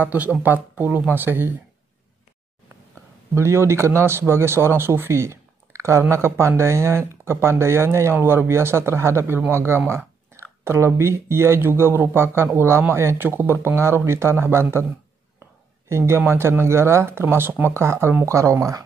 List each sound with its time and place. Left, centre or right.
0.0 s speech: centre
3.3 s speech: right
15.9 s speech: right